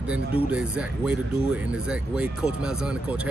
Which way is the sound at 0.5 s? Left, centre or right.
Centre.